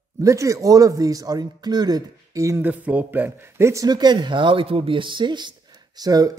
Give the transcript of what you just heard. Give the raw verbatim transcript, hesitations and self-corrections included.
Literally all of these are included in the floor plan. Let's look at how it will be assessed. So